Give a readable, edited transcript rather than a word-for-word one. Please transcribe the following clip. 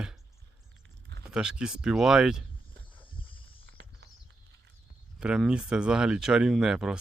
Пташки співають. Прям місце взагалі чарівне просто.